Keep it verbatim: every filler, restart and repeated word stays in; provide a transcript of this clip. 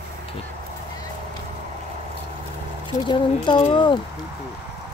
Chú cho nên tao.